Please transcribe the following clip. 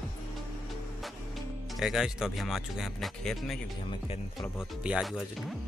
Hey guys, तो अभी हम आ चुके हैं अपने खेत में, क्योंकि हमें खेत में थोड़ा बहुत प्याज व्याज।